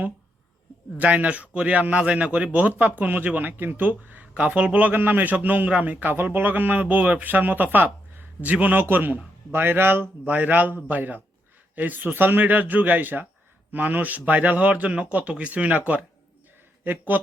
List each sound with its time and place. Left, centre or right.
0.9 s a man's voice: right